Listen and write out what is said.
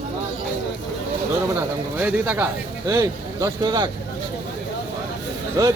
ধরো বেটা, এই দিকে তাকা, এই 10 করে রাখ। এই।